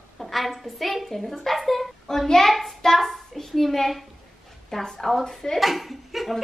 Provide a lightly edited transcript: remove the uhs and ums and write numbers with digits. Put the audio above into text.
Von 1 bis 10, 10 ist das Beste. Und jetzt das, ich nehme das Outfit. Und